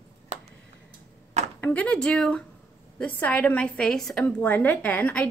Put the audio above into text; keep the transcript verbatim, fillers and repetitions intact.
I'm gonna do this side of my face and blend it in. I